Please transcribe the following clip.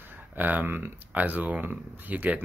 Also hier gelten